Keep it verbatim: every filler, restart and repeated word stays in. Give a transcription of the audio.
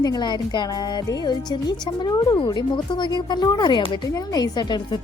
ഞങ്ങളാരും കാണാതെ ഒരു ചെറിയ ചമ്മലോടുകൂടി മുഖത്ത് നോക്കി നല്ലോണം അറിയാൻ പറ്റും, ഞങ്ങൾ നൈസായിട്ട് എടുത്തു.